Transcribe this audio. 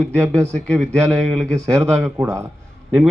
ವಿದ್ಯಾಭ್ಯಾಸಕ್ಕೆ ವಿದ್ಯಾಲಯಗಳಿಗೆ ಸೇರಿದಾಗ ಕೂಡ ನಿಮಗೆ.